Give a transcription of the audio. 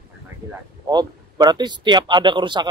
Lagi. Oh, berarti setiap ada kerusakan.